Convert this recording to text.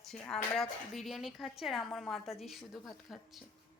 আমরা বিরিয়ানি খাচ্ছি আর আমার মাতাজি শুধু ভাত খাচ্ছে।